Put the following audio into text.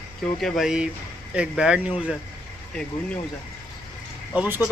क्योंकि भाई एक बैड न्यूज़ है, एक गुड न्यूज़ है। अब उसको।